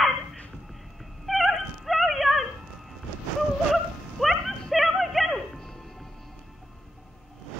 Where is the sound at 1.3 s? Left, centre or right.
Centre.